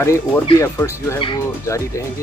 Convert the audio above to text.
हमारे और भी एफर्ट्स जो है वो जारी रहेंगे।